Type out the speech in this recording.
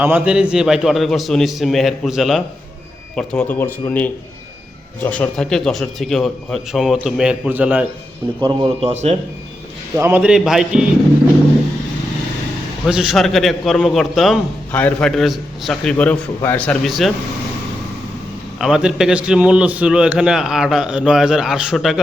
আমাদের এই যে বাইকটি অর্ডার করছে উনি মেহেরপুর জেলা। প্রথমত বলছিল উনি যশোর থাকে, যশোর থেকে সম্ভবত মেহেরপুর জেলায় উনি কর্মরত আছে। তো আমাদের এই ভাইটি হয়েছে সরকারি এক কর্মকর্তা, ফায়ার ফাইটারের চাকরি করে ফায়ার সার্ভিসে। আমাদের প্যাকেজটির মূল্য ছিল এখানে 9,800 টাকা।